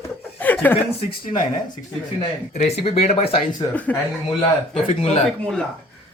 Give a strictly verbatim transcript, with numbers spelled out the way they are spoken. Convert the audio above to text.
Chicken sixty nine आहे, sixty Sixty nine recipe made by Sahil sir and Mulla Taufiq Mulla. Mulla.